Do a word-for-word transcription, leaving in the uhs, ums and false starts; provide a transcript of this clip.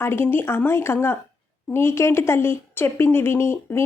అడిగింది అమాయకంగా. నీకేంటి తల్లి, చెప్పింది విని.